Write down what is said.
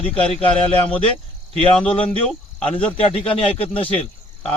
अधिकारी कार्यालयामध्ये ठिय्या आंदोलन देऊ आणि जर त्या ठिकाणी ऐकत नसेल तर.